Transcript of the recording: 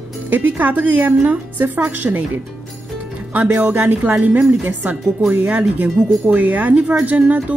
Epi katriyèm nan, se fractionated. Anben òganik la li menm li gen sant kokoye a, li gen gou kokoye a, ni virgin nan tou.